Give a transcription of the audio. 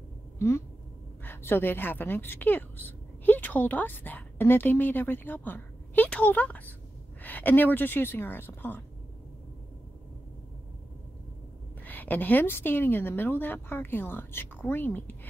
So they'd have an excuse. He told us that, and that they made everything up on her. He told us. And they were just using her as a pawn. And him standing in the middle of that parking lot screaming.